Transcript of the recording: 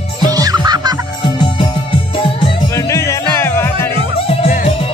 ᱯᱟᱺᱰᱩ ᱧᱮᱞᱮ ᱵᱟᱝ ᱫᱟᱲᱮᱭᱟᱜ ᱠᱟᱱᱟ᱾